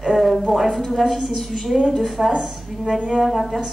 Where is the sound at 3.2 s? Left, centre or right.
Centre.